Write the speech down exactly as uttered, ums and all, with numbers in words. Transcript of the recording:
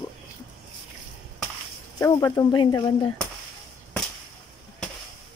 Saan mo patumbahin ta banda?